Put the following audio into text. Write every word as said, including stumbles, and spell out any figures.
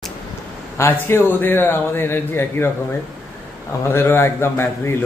আজকে ওদের আর আমাদের এনার্জি একই রকমের, আমাদেরও একদম ব্যাটারি।